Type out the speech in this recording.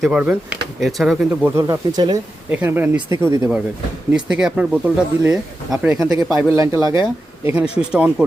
পারবেন। এছাড়াও কিন্তু বোতলটা আপনি চাইলে এখানে আপনার নিচ থেকেও দিতে পারবেন। নিচ থেকে আপনার বোতলটা দিলে আপনার এখান থেকে পাইপের লাইনটা লাগায় এখানে সুইচটা অন করে।